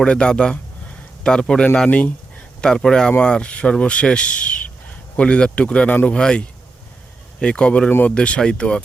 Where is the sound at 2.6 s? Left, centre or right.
Centre.